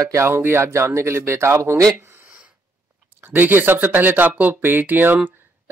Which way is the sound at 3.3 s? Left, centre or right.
Right.